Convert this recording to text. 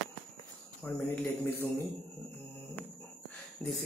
1 minute, let me zoom in. This